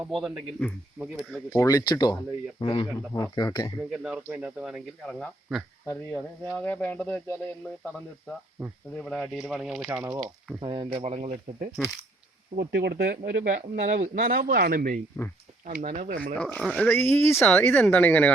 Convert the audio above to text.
അവബോധം ഉണ്ടെങ്കിൽ നമുക്ക് വെറ്റില കൃഷി പൊളിച്ചിട്ടോ? നല്ല ഉയർച്ച കണ്ടെത്താം. Okay okay. നിങ്ങൾക്ക് എല്ലാവർക്കും ഇതിനകത്ത് വേണമെങ്കിൽ ഇറങ്ങാം. നല്ല രീതിയാണ്. ഇത് ആകെ വേണ്ടത് വെച്ചാൽ എന്ന് തടം നിർത്തുക. ഇത് ഇവിടെ അടിയിൽ വേണമെങ്കിൽ നമുക്ക് ചാണകമോ അതിന്റെ വളങ്ങൾ ഇട്ടിട്ട് കൊത്തി കൊടുത്ത് ഒരു നനവാണ് മെയിൻ. ആ നനവ് നമ്മൾ ഈ സാധനം ഇതെന്താണ് ഇങ്ങനെ?